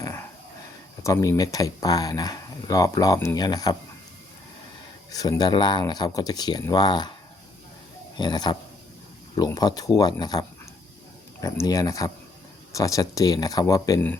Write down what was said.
แล้วก็มีเม็ดไข่ปลานะรอบๆอย่างเงี้ยนะครับ ส่วนด้านล่างนะครับก็จะเขียนว่า เนี่ยนะครับ หลวงพ่อทวดนะครับ แบบนี้นะครับ ก็ชัดเจนนะครับว่าเป็น